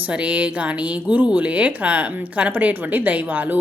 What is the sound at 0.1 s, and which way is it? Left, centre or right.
Speech, right.